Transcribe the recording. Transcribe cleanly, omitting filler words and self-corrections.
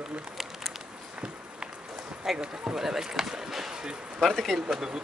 Ecco perché voleva il caffè. Sì. A parte che l'ho bevuto.